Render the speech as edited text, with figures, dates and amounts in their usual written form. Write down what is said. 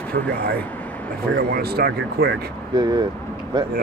Per guy. I figure I want to stock it quick. Yeah.